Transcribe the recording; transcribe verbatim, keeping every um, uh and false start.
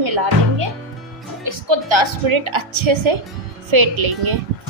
मिला देंगे। इसको दस मिनट अच्छे से फेंट लेंगे।